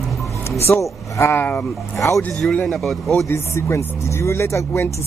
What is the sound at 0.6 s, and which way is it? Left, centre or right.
Speech, left.